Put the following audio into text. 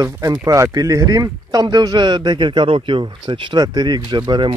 В НПА Пілігрім, там де вже декілька років, це четвертий рік вже беремо.